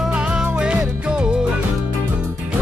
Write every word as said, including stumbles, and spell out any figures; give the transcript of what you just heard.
Long way to go.